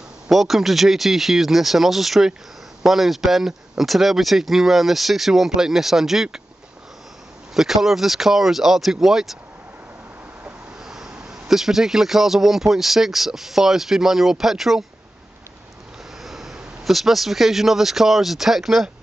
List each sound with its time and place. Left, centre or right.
0.3 s a man's voice: centre
7.5 s a man's voice: centre
10.8 s a man's voice: centre
16.2 s speech: centre